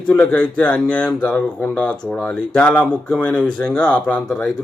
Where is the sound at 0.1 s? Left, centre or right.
Left.